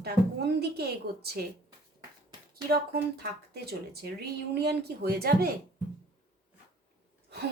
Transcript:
কোন দিকে এগোচ্ছে, কীরকম থাকতে চলেছে, রিইউনিয়ন কি হয়ে যাবে?